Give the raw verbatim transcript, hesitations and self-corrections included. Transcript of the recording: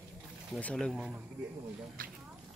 Người sau lưng mà. Cái đĩa của mình đâu?